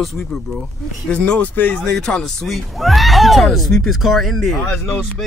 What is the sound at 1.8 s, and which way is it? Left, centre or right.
Speech, centre.